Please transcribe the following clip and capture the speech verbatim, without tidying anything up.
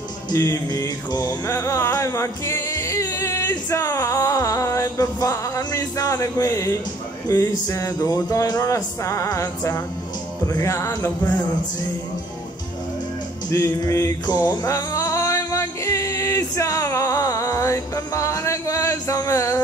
Dimmi come vai, ma chi sarai per farmi stare qui, qui seduto in una stanza, pregando per un sì. Dimmi come vai, ma chi sarai per fare questo a me?